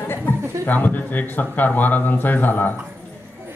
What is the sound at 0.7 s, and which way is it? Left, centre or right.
Speech, left.